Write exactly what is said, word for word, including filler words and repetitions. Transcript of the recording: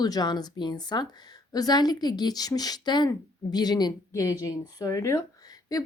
Olacağınız bir insan. Özellikle geçmişten birinin geleceğini söylüyor. Ve